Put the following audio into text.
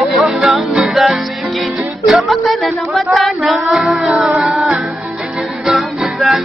Ende vivambuza swiki. Tomatana na matana. Ende vivambuza.